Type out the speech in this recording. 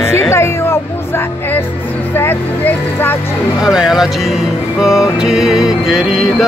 Cita aí alguns esses sucessos e esses artistas. Aladim, volte, querida.